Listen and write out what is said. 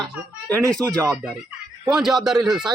એની શું જવાબદારી? કોણ જવાબદારી લેશે?